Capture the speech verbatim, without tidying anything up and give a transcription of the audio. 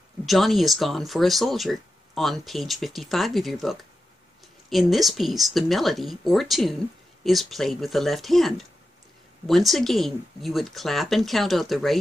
Johnny Is Gone for a Soldier, on page fifty-five of your book. In this piece, the melody, or tune, is played with the left hand. Once again, you would clap and count out the right